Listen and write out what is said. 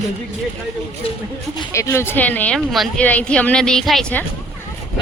એટલું છે ને એમ મંદિર અહીંથી અમને દેખાય છે.